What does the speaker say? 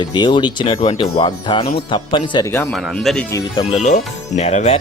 దేవుడిచ్చినటువంటి వాగ్దానము తప్పనిసరిగా మనందరి జీవితంలో.